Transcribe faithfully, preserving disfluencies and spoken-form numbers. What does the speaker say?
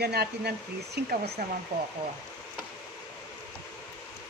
Natin ng twist, singkamas naman po ako.